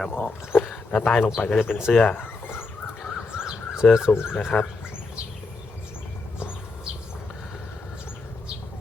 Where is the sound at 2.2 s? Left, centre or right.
Left.